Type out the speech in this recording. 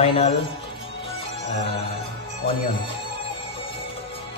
Final onion.